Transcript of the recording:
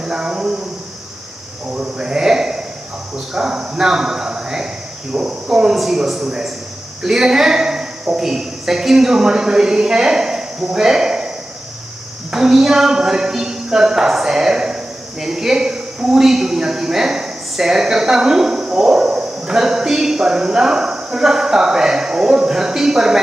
बहलाऊं, और वह आपको उसका नाम बताना है कि वो कौन सी वस्तु है। ऐसी क्लियर है? ओके। सेकंड जो हमारी पहेली है वो है दुनिया भर की करता सैर, यानी कि पूरी दुनिया की मैं सैर करता हूँ और धरती पर ना रखता पैर, और धरती पर मैं।